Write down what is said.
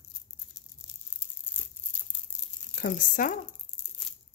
Comme ça.